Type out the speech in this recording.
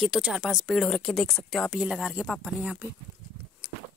ये तो 4-5 पेड़ हो रखे, देख सकते हो आप, ये लगा रखे पापा ने यहाँ पे।